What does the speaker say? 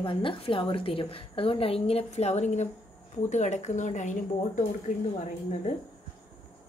വന്ന് ഫ്ലവർ തരും. അതുകൊണ്ടാണ് ഇങ്ങനെ ഫ്ലവർ ഇങ്ങനെ പൂത്ത് കിടക്കുന്നതുകൊണ്ടാണ് ഇതിന് ബോട്ട് ഓർക്കിഡ് എന്ന് പറയുന്നത്.